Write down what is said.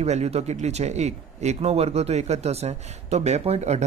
Value તો કેટલી છે? એક. એકનો વર્ગ તો એક જ થશે. તો 2.18.